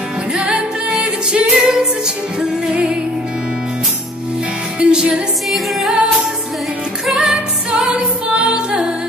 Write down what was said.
When I play the tunes that you play, and jealousy grows like the cracks on your fall.